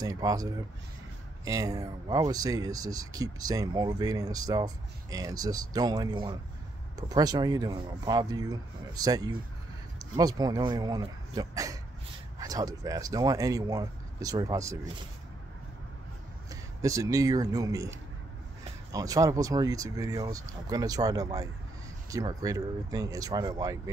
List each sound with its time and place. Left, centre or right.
0.0 s speech: centre
16.4 s speech: centre